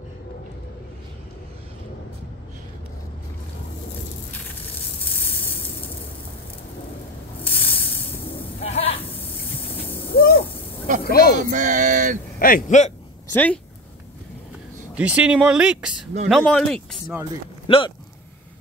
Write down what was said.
Woo! Oh, man. Hey, look. See? Do you see any more leaks? No, no more leaks. No leak. Look.